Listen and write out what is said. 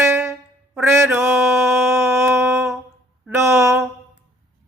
เร โด โด